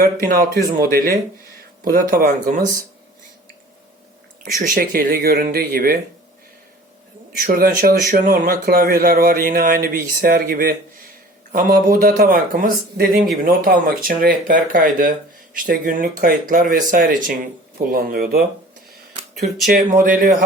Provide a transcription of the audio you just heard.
4600 modeli bu databankımız şu şekilde göründüğü gibi. Şuradan çalışıyor, normal klavyeler var yine aynı bilgisayar gibi. Ama bu databankımız dediğim gibi not almak için, rehber kaydı, işte günlük kayıtlar vesaire için kullanılıyordu. Türkçe modeli.